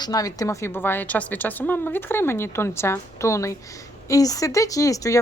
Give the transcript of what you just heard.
Що навіть Тимофій буває час від часу: "Мама, відкрий мені тунця, туни". І сидить їсть.